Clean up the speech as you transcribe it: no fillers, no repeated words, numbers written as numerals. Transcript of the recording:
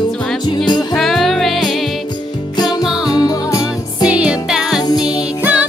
So why don't you hurry? Come on, see about me. Come.